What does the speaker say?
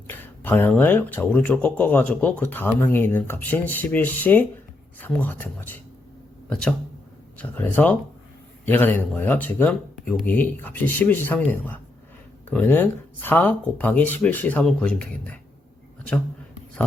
방향을 자, 오른쪽으로 꺾어가지고 그 다음 행에 있는 값인 11C 3과 같은 거지. 맞죠? 자, 그래서 얘가 되는 거예요. 지금 여기 값이 11C 3이 되는 거야. 그러면은 4 곱하기 11C 3을 구해주면 되겠네. 맞죠? 4.